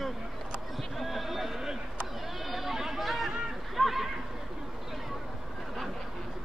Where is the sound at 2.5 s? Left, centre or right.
Centre.